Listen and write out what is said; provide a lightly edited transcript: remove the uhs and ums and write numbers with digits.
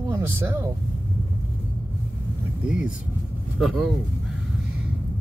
Want to sell. Like these. Oh.